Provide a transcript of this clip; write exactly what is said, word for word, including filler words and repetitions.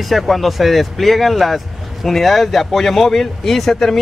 Cuando se despliegan las unidades de apoyo móvil y se termina.